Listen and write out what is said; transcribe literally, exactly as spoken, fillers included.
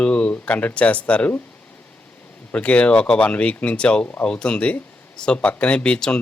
Conduct చేస్తారు. ఇప్పటికే ఒక వన్ వీక్ నుంచి అవు- అవుతుంది. సో పక్కనే బీచ్.